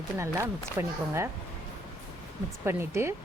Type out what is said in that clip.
நல்லா மிக்ஸ் பண்ணிக்கோங்க. மிக்ஸ் பண்ணிவிட்டு.